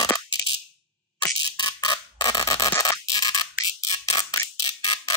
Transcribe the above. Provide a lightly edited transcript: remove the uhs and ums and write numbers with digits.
(no speech)